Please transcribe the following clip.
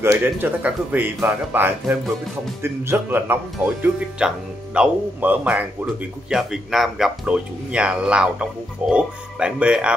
Gửi đến cho tất cả quý vị và các bạn thêm một cái thông tin rất là nóng hổi trước cái trận đấu mở màn của đội tuyển quốc gia Việt Nam gặp đội chủ nhà Lào trong khuôn khổ bảng B.